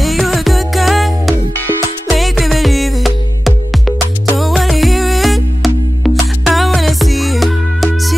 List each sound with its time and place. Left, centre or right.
0.0 s music: centre